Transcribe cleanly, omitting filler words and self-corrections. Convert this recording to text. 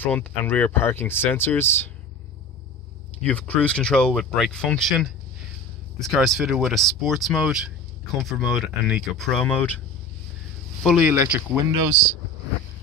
Front and rear parking sensors. You have cruise control with brake function. This car is fitted with a sports mode, comfort mode and EcoPro mode. Fully electric windows.